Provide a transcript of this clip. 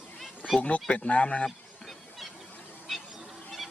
ฝูงนกเป็ดน้ำนะครับ